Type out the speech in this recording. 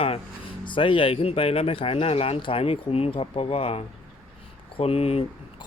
ไซส์ใหญ่ขึ้นไปแล้วไปขายหน้าร้านขายไม่คุ้มครับ เพราะว่า คน